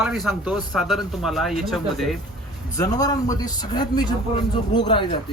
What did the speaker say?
मला मी सांगतो, साधारण तुम्हाला याच्यामध्ये जनावरांमध्ये सगळ्यात मेजर प्रॉब्लेम जो रोगराई जाते.